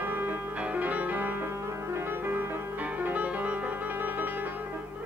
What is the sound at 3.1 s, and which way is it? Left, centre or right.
Music, right.